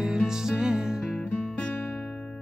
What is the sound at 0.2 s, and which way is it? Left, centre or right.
Music, centre.